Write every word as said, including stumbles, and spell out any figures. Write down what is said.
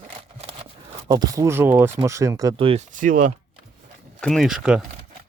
Обслуживалась машинка, то есть ціла книжка.